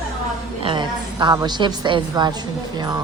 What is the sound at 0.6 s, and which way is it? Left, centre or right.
A woman's voice, centre.